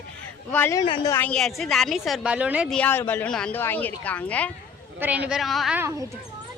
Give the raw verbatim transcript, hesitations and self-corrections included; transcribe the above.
Balloon வந்து வாங்கியாச்சு. தர்ணிஸ் ஒரு பலூனு, தியா ஒரு பலூன் வந்து வாங்கியிருக்காங்க. இப்போ ரெண்டு பேரும் ஆ.